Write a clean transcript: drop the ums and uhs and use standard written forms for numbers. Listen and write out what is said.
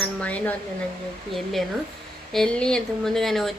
మా ఆయన వాళ్ళని చెప్పి వెళ్ళాను. వెళ్ళి ఇంతకు ముందుగానే.